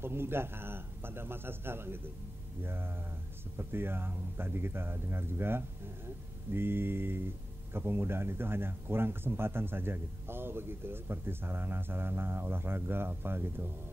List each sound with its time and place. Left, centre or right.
0.0 s speech: right